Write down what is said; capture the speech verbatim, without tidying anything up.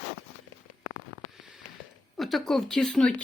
Отако в тісноті.